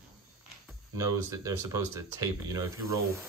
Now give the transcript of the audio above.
knows that they're supposed to tape it. You know, if you roll